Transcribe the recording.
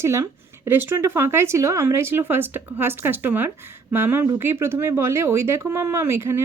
ছিলাম। রেস্টুরেন্টটা ফাঁকাই ছিল, আমরাই ছিল first first customer. মামাম ঢুকেই প্রথমে বলে, ওই দেখো মাম্মাম, এখানে।